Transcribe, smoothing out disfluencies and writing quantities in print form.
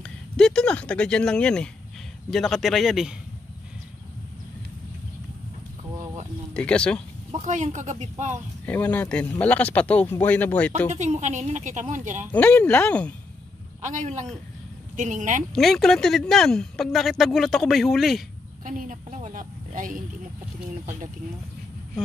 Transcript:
Dito na, taga dyan lang yan eh. Diyan nakatira yan eh. Kawawa naman. Tigas oh. Baka yung kagabi pa. Ewan natin. Malakas pa to. Buhay na buhay to. Pagdating mo kanina, nakita mo, andyan na. Ngayon lang. Ah, ngayon lang tiningnan? Ngayon ko lang tinignan. Pag nakita nagulat ako may huli. Kanina pala wala. Ay, hindi mo pa tiningnan pagdating mo.